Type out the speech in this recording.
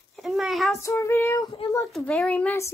In my house tour video, it looked very messy.